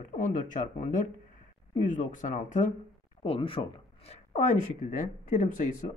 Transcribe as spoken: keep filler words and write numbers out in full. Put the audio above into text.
on dört çarpı on dört yüz doksan altı olmuş oldu. Aynı şekilde terim sayısı.